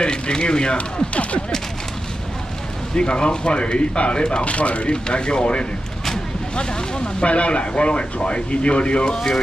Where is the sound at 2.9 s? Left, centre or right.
Left.